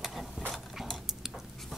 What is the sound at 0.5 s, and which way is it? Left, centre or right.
Dog, centre.